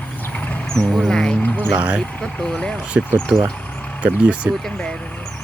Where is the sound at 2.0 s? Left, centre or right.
Left.